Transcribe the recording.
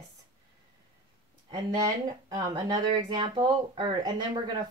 And then another example, and then we're going to